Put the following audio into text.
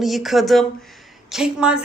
Yıkadım. Kek malzemesi.